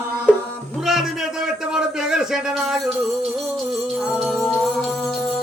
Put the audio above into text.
గుర్రాన్ని మీద పెట్టవాడు బెగల సెండనాయుడు.